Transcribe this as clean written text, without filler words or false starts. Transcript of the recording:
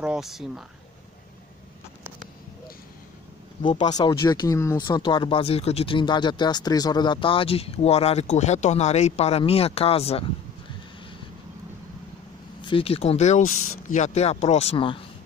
Próxima. Vou passar o dia aqui no Santuário Basílica de Trindade até as 3 horas da tarde, o horário que eu retornarei para minha casa. Fique com Deus e até a próxima.